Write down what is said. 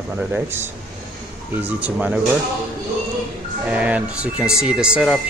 500X, easy to maneuver. And so you can see the setup.